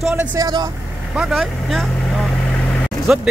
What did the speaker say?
Cho lên xe cho bác đấy nhá. Rất.